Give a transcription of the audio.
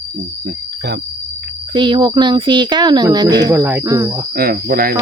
นี่ ครับ 461 491 มัน อันนี้ สิบ่หลายตัว เออบ่หลาย